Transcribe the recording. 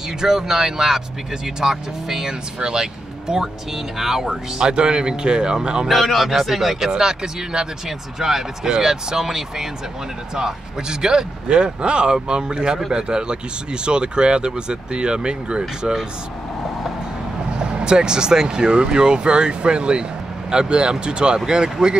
You drove 9 laps because you talked to fans for like 14 hours. I don't even care. I'm No, I'm just saying, like, it's not because you didn't have the chance to drive. It's because you had so many fans that wanted to talk, which is good. Yeah, no, I'm really happy about that. Like, you saw the crowd that was at the meet and greet, so it was... Texas, thank you. You're all very friendly. I'm too tired. We're